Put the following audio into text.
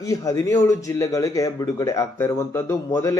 ಈ 17 ಜಿಲ್ಲೆಗಳಿಗೆ ಬಿಡುಗಡೆ ಆಗ್ತಾ ಇರುವಂತದ್ದು. ಮೊದಲೇ.